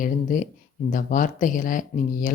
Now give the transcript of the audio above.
எழுந்து இந்த வார்த்தைகளை நீங்கள்.